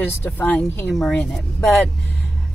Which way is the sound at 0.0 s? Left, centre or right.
Left.